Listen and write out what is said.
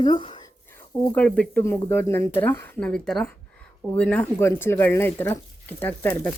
ಇದು ಹೂಗಳು ಬಿಟ್ಟು ಮುಗ್ದೋದ ನಂತರ ನಾವು ಈ ಥರ ಹೂವಿನ ಗೊಂಚಲುಗಳನ್ನ ಈ ಥರ ಕಿತ್ತಾಕ್ತಾ ಇರಬೇಕು.